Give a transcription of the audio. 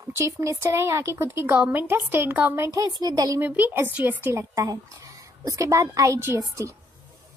Chief minister है, यहाँ की खुद की गवर्नमेंट है, स्टेट गवर्नमेंट है, इसलिए दिल्ली में भी SGST लगता है। उसके बाद IGST।